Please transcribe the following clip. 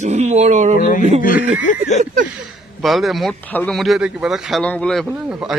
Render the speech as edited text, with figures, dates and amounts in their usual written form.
মোৰ horror movie. ভাল দে, মোৰ ফাল্টু মুভি। এতিয়া কিবা এটা খাই লওঁ বোলে এইফালে।